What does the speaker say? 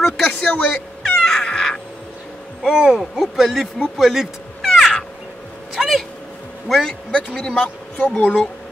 Kɛseɛ wei, ah! Oh, mopɛ lift, mopɛ lift. Ah! Charlie, wei bɛtumi de ma sobolo.